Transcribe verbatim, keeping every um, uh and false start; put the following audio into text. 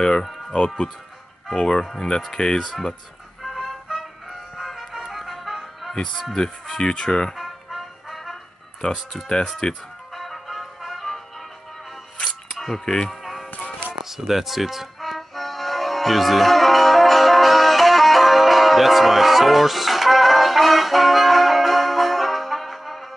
Output over in that case, but it's the future task to test it. Okay, so that's it. Here's the, that's my source.